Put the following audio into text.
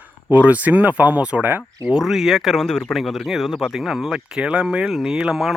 ஒரு சின்ன form ஹவுஸோட 1 acre வந்து விற்பனைக்கு வந்திருக்குங்க. இது வந்து பார்த்திங்கன்னா நல்ல கிழமேல் நீளமான.